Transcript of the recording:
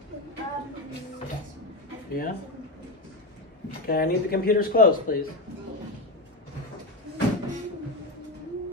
Yes. Yeah? Okay, I need the computers closed, please.